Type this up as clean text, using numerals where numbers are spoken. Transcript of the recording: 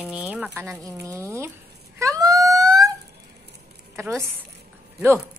Ini makanan ini. Hamung. Terus, loh.